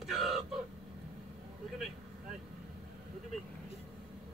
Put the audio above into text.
Look at me. Hey, look at me.